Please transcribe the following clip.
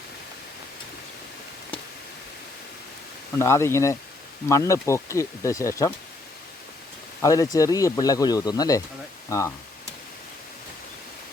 ഉണ്ട്. ആദ്യം ഇങ്ങനെ മണ്ണ് പൊക്കി ഇട്ട ശേഷം അതിൽ ചെറിയ പിള്ളക്കുഴി കുത്തുന്നല്ലേ? ആ.